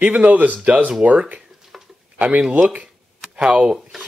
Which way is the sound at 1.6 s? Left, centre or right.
Centre.